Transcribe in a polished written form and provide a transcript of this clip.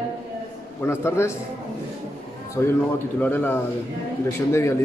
Buenas tardes, soy el nuevo titular de la Dirección de Vialidad.